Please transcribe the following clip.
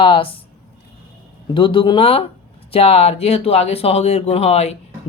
2 দুগুণা 4, যেহেতু আগে সহগের গুণ হয়।